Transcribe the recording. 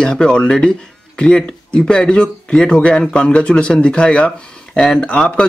यहाँ पे already create UPI ID जो क्रिएट हो गया एंड कॉन्ग्रेचुलेशन दिखाएगा। एंड आपका।